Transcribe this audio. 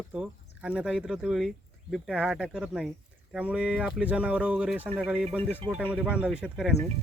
शकतो, अन्यथा इतर वेळी बिबट्या हा अटॅक करत नाही. त्यामुळे आपली जनावरं वगैरे संध्याकाळी बंदिस्त गोट्यामध्ये बांधावी शेतकऱ्यांनी.